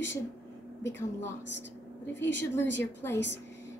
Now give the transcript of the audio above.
Should become lost? What if you should lose your place?